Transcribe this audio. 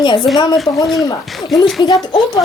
Ні, за нами погоні нема. Ну ми ж пірати. Опа!